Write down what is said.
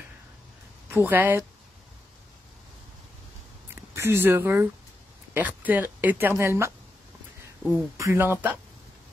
Pour être plus heureux éternellement ou plus longtemps.